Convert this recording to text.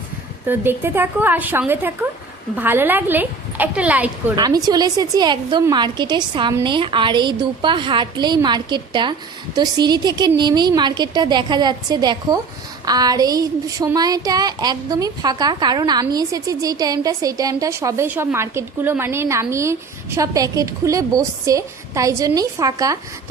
তো দেখতে থাকো আর সঙ্গে থাকো, ভালো লাগলে একটা লাইক করো। আমি চলে এসেছি একদম মার্কেটের সামনে, আর এই দুপা হাঁটলেই মার্কেটটা। তো সিঁড়ি থেকে নেমেই মার্কেটটা দেখা যাচ্ছে, দেখো। আর এই সময়টা একদমই ফাঁকা, কারণ আমি এসেছি যেই টাইমটা সেই টাইমটা সবে সব মার্কেটগুলো মানে নামিয়ে সব প্যাকেট খুলে বসছে, তাই জন্যেই ফাঁকা। তো।